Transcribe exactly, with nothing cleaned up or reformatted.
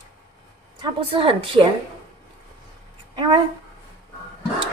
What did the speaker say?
它不是很甜，因为。